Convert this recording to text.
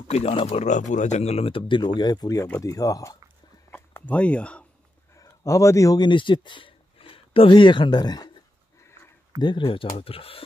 के जाना पड़ रहा है, पूरा जंगल में तब्दील हो गया है पूरी आबादी। हाँ हाँ भाई, आबादी होगी निश्चित, तभी ये खंडर है। देख रहे हो चारों तरफ।